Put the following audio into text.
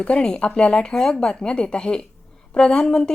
कुलकर्णी आपल्याला ठळक बातम्या देत आहे. प्रधानमंत्री.